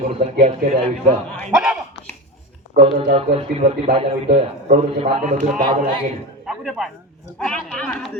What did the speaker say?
संख्या असते त्यावेळेस गौरव जावकर स्क्रीनवरती पाहायला मिळतोय. गौरवच्या माध्यमातून पाहावं लागेल.